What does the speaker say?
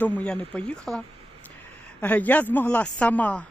Додому я не поїхала. Я змогла сама.